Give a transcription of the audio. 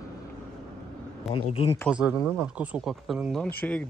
Lan odun pazarının arka sokaklarından şeye gidiyoruz.